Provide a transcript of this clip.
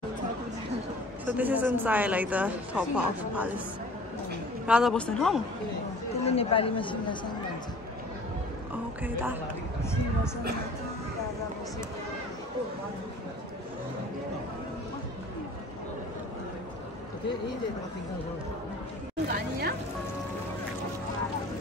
So this is inside like the top part of the palace. राजा बस्ने ठाउँ? त्यसले नेपालीमा सिंहासन भन्छ। Okay, that. सिंहासनमा चाहिँ राजा बसेको। 아니야?